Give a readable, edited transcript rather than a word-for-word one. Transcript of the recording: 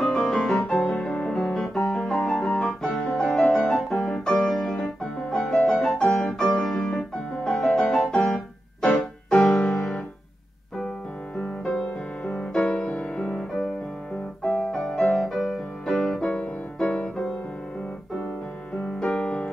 (no speech)